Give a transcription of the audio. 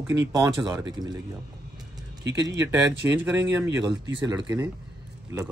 की नहीं, 5000 रुपये की मिलेगी आपको। ठीक है जी, ये टैग चेंज करेंगे हम, ये गलती से लड़के ने लगा।